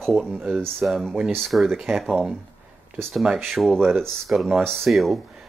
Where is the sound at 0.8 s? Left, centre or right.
Centre.